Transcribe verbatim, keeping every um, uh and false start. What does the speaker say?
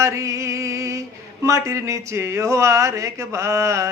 বাড়ি, মাটির নিচে ও আরেক বাড়ি।